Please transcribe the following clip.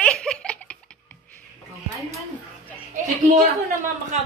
Sikmura. Ko na mama.